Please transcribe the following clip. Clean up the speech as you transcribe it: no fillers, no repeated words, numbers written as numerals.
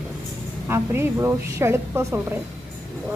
அப்படியே இவ்வளோ ஷெழுப்பாக சொல்கிறேன்.